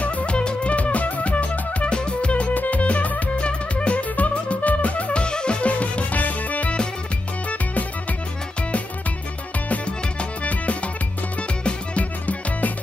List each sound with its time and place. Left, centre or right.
0.0 s music: left
10.4 s music: left